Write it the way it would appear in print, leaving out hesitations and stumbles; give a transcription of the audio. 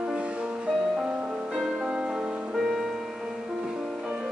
(no speech)